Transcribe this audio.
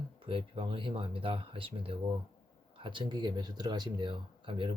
VIP방을 희망합니다 하시면 되고 하청기계 매수 들어가시면 돼요. 그럼 여러분.